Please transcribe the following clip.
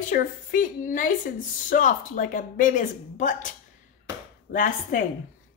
Your feet nice and soft like a baby's butt. Last thing.